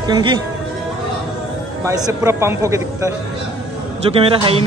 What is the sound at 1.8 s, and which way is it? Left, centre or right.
A man's voice, centre.